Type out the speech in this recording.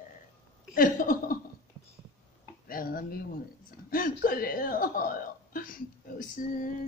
不要那么用可怜啊！有时。